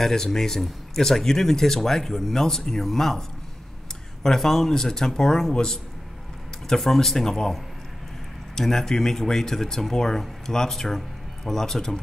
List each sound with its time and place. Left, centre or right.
0.0 s speech: centre
6.8 s speech: centre
8.5 s speech: centre